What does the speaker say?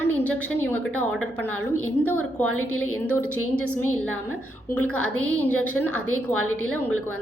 Injection இவங்கக்கிட்ட order பண்ணாலும் எந்த ஒரு குவாலிட்டியில் எந்த ஒரு சேஞ்சஸுமே இல்லாமல் உங்களுக்கு அதே இன்ஜெக்ஷன் அதே குவாலிட்டியில் உங்களுக்கு வந்து.